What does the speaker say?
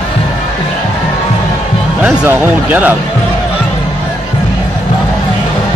That is a whole getup.